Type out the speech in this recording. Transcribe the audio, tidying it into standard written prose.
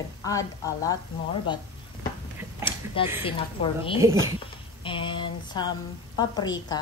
Add a lot more, but that's enough for me. And some paprika.